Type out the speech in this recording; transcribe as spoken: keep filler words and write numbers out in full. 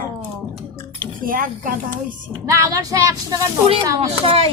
এক গাদা হয়েছে। না, আমার সে একশো টাকার নোট। মশাই।